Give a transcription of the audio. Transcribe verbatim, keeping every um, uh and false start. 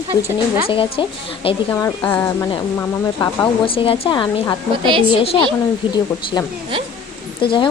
দুজনেই বসে গেছে। এদিকে আমার মানে মামামের পাপাও বসে গেছে, আর আমি হাত মুখটা ধুয়ে এসে এখন আমি ভিডিও করছিলাম। তো যাই হোক।